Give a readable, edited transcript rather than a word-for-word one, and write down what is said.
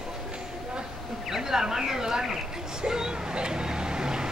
¿Dónde el Armando Solano?